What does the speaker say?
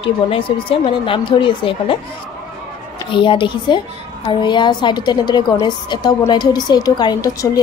বনাই থৈ দিছে, মানে নাম ধৰি আছে এইফালে, এয়া দেখিছে। আৰু এয়া ছাইডতে এনেদৰে গণেশ এটাও বনাই থৈ দিছে, এইটো কাৰেণ্টত চলি।